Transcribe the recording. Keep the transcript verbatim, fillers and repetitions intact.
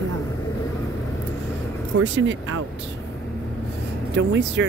Yeah. Portion it out. Don't waste your